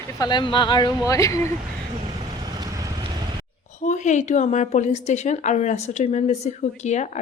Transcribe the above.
ইফালে মা আৰু মই। সেইটো আমাৰ পলিং ষ্টেচন আৰু ৰাস্তাটো ইমান বেছি সুকীয়া।